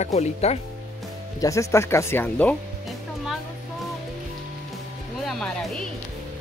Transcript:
La colita ya se está escaseando. Estos mangos son una maravilla.